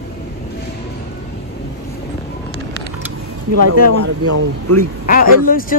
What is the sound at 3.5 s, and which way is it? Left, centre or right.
Speech, right.